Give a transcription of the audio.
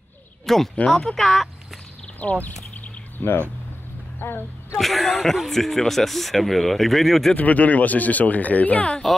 Kom. Ja. Alpaca. Oh. Nou. Oh. Dit was echt Samuel hoor. Ik weet niet of dit de bedoeling was dat je zo ging geven. Ja.